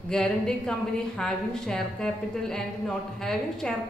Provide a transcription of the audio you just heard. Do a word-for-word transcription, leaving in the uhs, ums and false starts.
Guarantee company having share capital and not having share.